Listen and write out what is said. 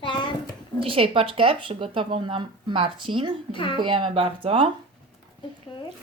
Dzisiaj paczkę przygotował nam Marcin. Dziękujemy bardzo.